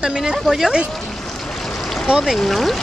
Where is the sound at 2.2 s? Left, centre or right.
Centre.